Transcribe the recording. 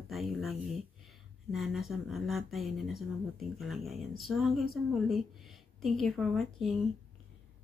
Tayo lagi na nasa lahat tayo na nasa mabuting kalagayan. So hanggang sa muli. Thank you for watching.